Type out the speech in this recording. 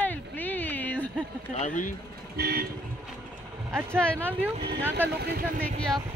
Please. अच्छा है ना व्यू, यहाँ का लोकेशन देखिए आप।